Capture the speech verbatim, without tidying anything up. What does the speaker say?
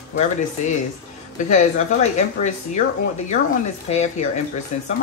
Whoever this is. Because I feel like Empress, you're on, you're on this path here, Empress, and somebody.